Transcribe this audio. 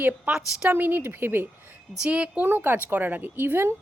5টা মিনিট ভেবে যে কোনো কাজ করার আগে, ইভেন।